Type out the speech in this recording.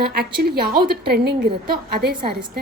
Actually ಯಾವುದು trending ಇರುತ್ತೋ ಅದೇ ಸ್ಯಾರೀಸ್ನೇ.